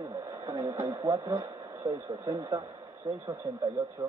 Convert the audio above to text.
34 680 688.